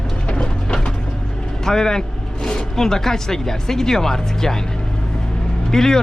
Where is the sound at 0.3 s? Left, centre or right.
Left.